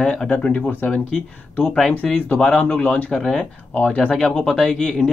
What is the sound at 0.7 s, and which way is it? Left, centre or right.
Speech, left.